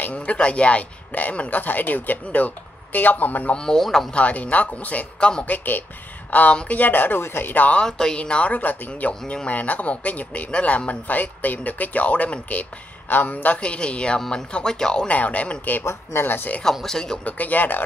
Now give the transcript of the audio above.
Rất là dài để mình có thể điều chỉnh được cái góc mà mình mong muốn, đồng thời thì nó cũng sẽ có một cái kẹp. Cái giá đỡ đuôi khỉ đó tuy nó rất là tiện dụng nhưng mà nó có một cái nhược điểm, đó là mình phải tìm được cái chỗ để mình kẹp. Đôi khi thì mình không có chỗ nào để mình kẹp á, nên là sẽ không có sử dụng được cái giá đỡ.